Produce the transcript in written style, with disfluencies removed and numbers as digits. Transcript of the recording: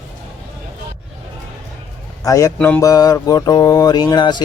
આ એક નંબર ગોટો રીંગણા છે.